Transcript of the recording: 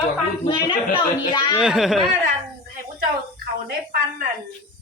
เมื่อยน้ำเจ้านี่ล่ะ ว่าดันให้ผู้เจ้าเขาได้ปั้นนั่น